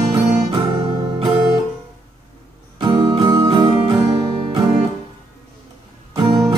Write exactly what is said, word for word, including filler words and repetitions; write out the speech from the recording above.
(no speech)